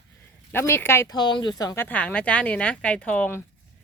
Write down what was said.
แล้วมีไก่ทองอยู่สองกระถางนะจ๊ะนี่นะไก่ทอง